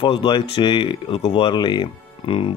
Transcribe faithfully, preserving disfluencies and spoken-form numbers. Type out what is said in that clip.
Vas dvojici odgovorili.